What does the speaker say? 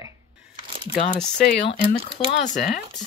Got a sale in the closet.